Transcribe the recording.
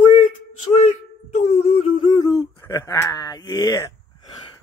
Sweet, sweet. Do, do, do, do, do, do. Yeah.